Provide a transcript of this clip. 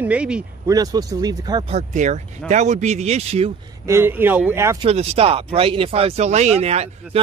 Maybe we're not supposed to leave the car parked there. No. That would be the issue, no. And, you know, after the stop, right? And if I was delaying that,